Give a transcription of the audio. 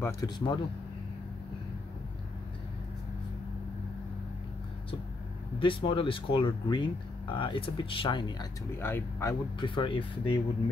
Back to this model. So this model is colored green. It's a bit shiny actually. I would prefer if they would